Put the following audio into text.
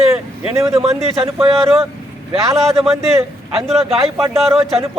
8 మంది చనిపోయారు, వేలాది మంది అందులో గాయపడ్డారు.